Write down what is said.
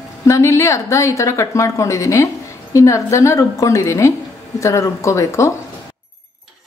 ನಾನಿಲ್ಲಿ ಅರ್ಧ ಈ ಥರ ಕಟ್ ಮಾಡ್ಕೊಂಡಿದ್ದೀನಿ, ಇನ್ನು ಅರ್ಧನ ರುಬ್ಕೊಂಡಿದ್ದೀನಿ. ಈ ಥರ ರುಬ್ಕೋಬೇಕು.